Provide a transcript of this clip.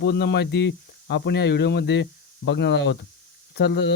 पूर्ण माहिती आपण या व्हिडिओमध्ये बघणार आहोत. चला.